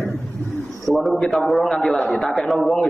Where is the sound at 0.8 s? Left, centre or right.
Centre.